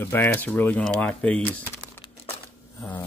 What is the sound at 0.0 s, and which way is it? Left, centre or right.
Speech, centre.